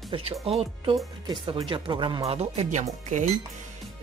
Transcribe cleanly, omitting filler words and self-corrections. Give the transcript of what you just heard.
Perciò 8 perché è stato già programmato e diamo ok.